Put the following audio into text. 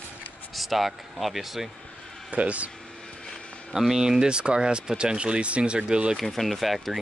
Stock, obviously, because I mean, this car has potential. These things are good looking from the factory.